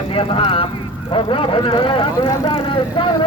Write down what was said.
เตรียมหาม หกรอบเตรียมได้เลย